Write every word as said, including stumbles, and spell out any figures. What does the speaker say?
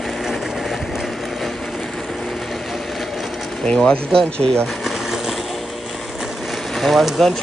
Tem um ajudante aí, ó. Tem um ajudante.